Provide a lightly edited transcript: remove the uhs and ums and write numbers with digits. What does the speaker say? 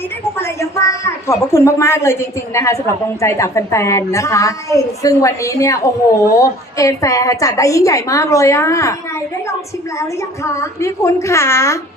ได้พวงมาลัยเยอะมาก ขอบพระคุณมาก ๆ เลยจริง ๆ นะคะสำหรับกำลังใจจากแฟน ๆ นะคะ ใช่ ซึ่งวันนี้เนี่ย โอ้โห เอแฟร์จัดได้ยิ่งใหญ่มากเลยอะ ยังไงได้ลองชิมแล้วหรือยังคะ นี่คุณขา